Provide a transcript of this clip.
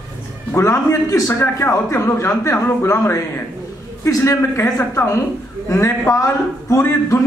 गुलामियत की सजा क्या होती है हम लोग जानते हैं, हम लोग गुलाम रहे हैं। इसलिए मैं कह सकता हूं नेपाल पूरी दुनिया।